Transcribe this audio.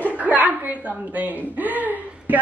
Crack or something.